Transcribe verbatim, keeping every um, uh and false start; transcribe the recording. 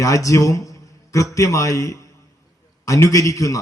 രാജ്യവും കൃത്യമായി അനുകരിക്കുന്ന.